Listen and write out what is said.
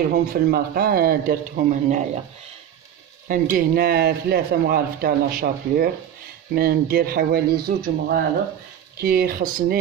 نديرهم في المرقه، درتهم هنايا. عندي هنا 3 مغارف تاع la chapelure، ما ندير حوالي 2 مغارف كي خصني.